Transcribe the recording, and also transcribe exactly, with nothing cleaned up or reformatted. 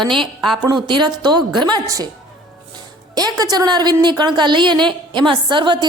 અને આપણું તીર્થ તો ઘરમાં જ છે. એક ચરણારવિંદની કણકા લઈએ ને એમાં સર્વ.